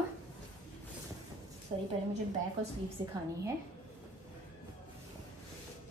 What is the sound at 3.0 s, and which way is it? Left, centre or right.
Speech, centre.